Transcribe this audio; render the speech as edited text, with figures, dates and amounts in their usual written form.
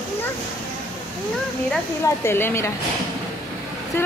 No. Mira así la tele, mira.